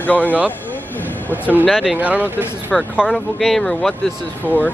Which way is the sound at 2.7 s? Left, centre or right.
Centre.